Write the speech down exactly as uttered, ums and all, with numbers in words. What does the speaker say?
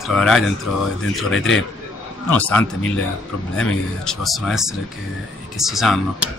La Rai, dentro, dentro Rai tre, nonostante mille problemi che ci possono essere e che, che si sanno.